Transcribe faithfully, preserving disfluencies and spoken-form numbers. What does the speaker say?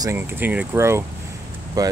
Thing can continue to grow. But